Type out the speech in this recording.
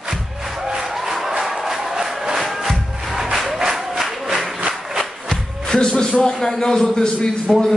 Christmas Rock Night knows what this means more than